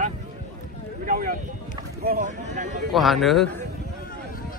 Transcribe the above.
Có hà nữa.